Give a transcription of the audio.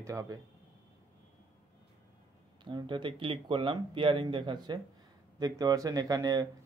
হবে। আমি এটাতে ক্লিক করলাম, পেয়ারিং দেখাচ্ছে, দেখতে পাচ্ছেন এখানে।